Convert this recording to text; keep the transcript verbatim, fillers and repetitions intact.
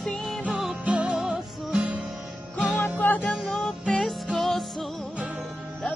Fim do poço, com a corda no pescoço. Da